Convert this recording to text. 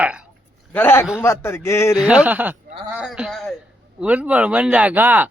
ઘરે ગુંબા તારી ગેરે. ઉત્પળ મંડા ઘા.